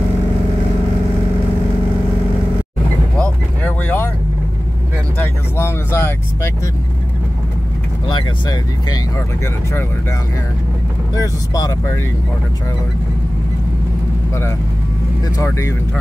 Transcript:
Well, here we are. Didn't take as long as I expected. But like I said, you can't hardly get a trailer down here. There's a spot up there you can park a trailer. But it's hard to even turn.